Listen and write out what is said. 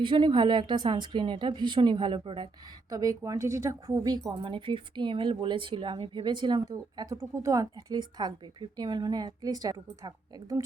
ভীষণই ভালো একটা সানস্ক্রিন, এটা ভীষণই ভালো প্রোডাক্ট। তবে এই কোয়ান্টিটিটা খুবই কম, মানে 50 ml বলেছিল। আমি ভেবেছিলাম তো এতটুকু তো অ্যাটলিস্ট থাকবে, 50 ml মানে অ্যাটলিস্ট এতটুকু থাকুক, একদম।